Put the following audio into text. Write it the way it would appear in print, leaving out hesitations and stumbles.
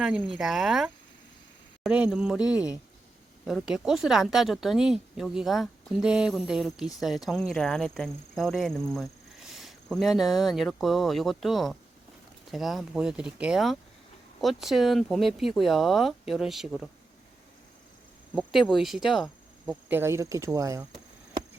원입니다. 별의 눈물이 이렇게 꽃을 안 따줬더니 여기가 군데군데 이렇게 있어요. 정리를 안 했더니 별의 눈물 보면은 이렇게 이것도 제가 한번 보여드릴게요. 꽃은 봄에 피고요. 이런 식으로 목대 보이시죠? 목대가 이렇게 좋아요.